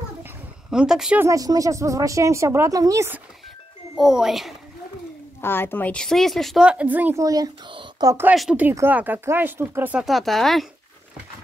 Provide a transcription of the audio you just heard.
Ну так все, значит, мы сейчас возвращаемся обратно вниз. Ой. А, это мои часы, если что, дзынькнули. Какая ж тут река, какая ж тут красота-то, а?